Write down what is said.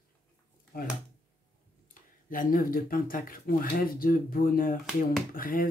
Voilà. La 9 de Pentacle. On rêve de bonheur et on rêve.